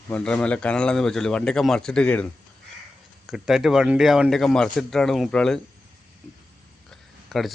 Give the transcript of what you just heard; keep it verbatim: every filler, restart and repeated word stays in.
വണ്ടിയുടെ മേലെ കനമുള്ളതെന്ന് വെച്ചോളൂ. വണ്ടിയൊക്കെ മറിച്ചിട്ട് കയറുന്നു. കിട്ടായിട്ട് വണ്ടി ആ വണ്ടിയൊക്കെ മറിച്ചിട്ടാണ് മൂപ്പരാൾ കടിച്ചത്.